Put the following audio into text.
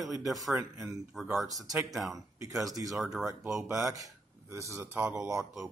Slightly different in regards to takedown because these are direct blowback. This is a ToggleLoc blow